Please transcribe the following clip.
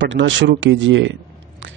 पढ़ना शुरू कीजिए।